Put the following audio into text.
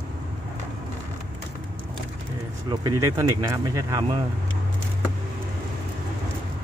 โอเคสรุปเป็นอิเล็กทรอนิกส์นะครับ ไม่ใช่ timer.